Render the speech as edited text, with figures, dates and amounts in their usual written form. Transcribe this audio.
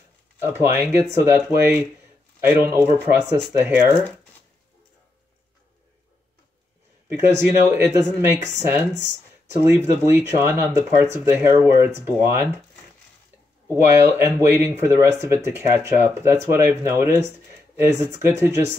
applying it so that way I don't overprocess the hair. Because, you know, it doesn't make sense to leave the bleach on the parts of the hair where it's blonde while and waiting for the rest of it to catch up. That's what I've noticed, is it's good to just